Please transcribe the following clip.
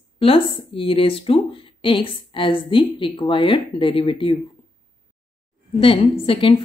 plus e raised to x as the required derivative. Then second.